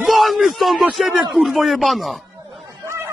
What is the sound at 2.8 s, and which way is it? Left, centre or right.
Chatter, right.